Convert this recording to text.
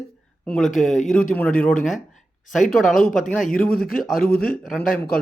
உங்களுக்கு 23 அடி ரோடுங்க. சைட்டோட அளவு பார்த்தீங்கன்னா 20க்கு 60, 2.75.